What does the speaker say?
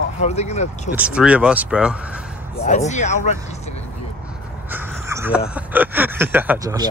How are they going to kill? It's three of us, bro. Yeah, I see. I'll run Ethan and you. Yeah. Yeah, Josh.